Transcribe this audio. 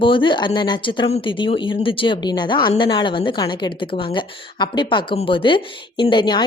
போது அந்த நட்சத்திரம் திதியும் இருந்துச்சு அப்படின்னா தான் அந்த நாளை வந்து கணக்கு எடுத்துக்குவாங்க. அப்படி பார்க்கும்போது இந்த